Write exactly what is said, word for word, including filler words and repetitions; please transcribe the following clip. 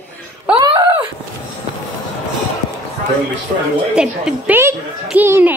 Oh! The, the big.